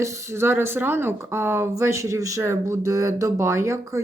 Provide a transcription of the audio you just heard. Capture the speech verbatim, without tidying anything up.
Ось зараз ранок, а ввечері вже буде доба, як.